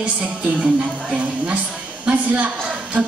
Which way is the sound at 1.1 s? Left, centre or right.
Right.